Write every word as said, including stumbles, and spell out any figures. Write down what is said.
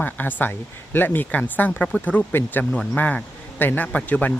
มาอาศัย และมีการสร้างพระพุทธรูปเป็นจำนวนมาก แต่ณปัจจุบัน